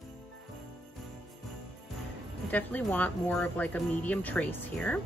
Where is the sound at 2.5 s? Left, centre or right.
Centre.